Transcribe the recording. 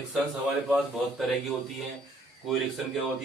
Reactions हमारे पास बहुत तरह की होती हैं। कोई रिएक्शन क्या होती है?